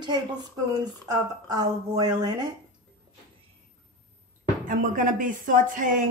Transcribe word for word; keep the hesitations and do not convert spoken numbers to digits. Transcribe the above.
Tablespoons of olive oil in it. And we're gonna be sauteing.